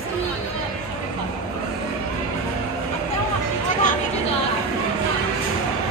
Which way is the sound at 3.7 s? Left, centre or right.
Left.